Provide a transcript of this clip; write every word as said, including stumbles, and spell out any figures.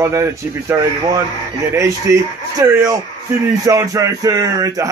At G P Star eighty-one. Again, H D stereo C D soundtrack here at the